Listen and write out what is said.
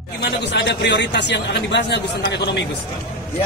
Gimana Gus, ada prioritas yang akan dibahas nggak Gus tentang ekonomi Gus? Ya.